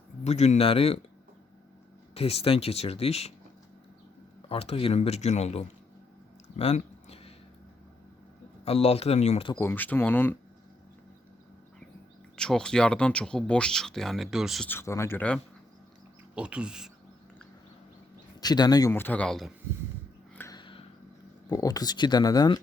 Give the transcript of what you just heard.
Bu günləri testdən keçirdik. Artıq 21 gün oldu. Mən 56 dənə yumurta qoymuşdum. Onun yarıdan çoxu boş çıxdı, yəni dölsüz çıxdığına görə 32 dənə yumurta qaldı. Bu 32 dənədən.